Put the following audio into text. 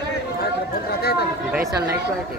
गई साल नहीं तो आए थे।